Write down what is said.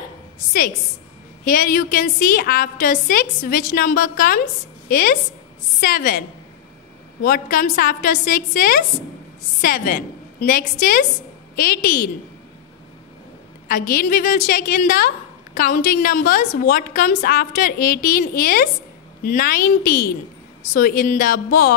6. Here you can see after 6 which number comes is 7. What comes after 6 is 7. Next is 18. Again we will check in the counting numbers what comes after 18 is 19. So in the box.